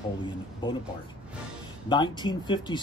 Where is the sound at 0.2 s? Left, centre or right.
Centre.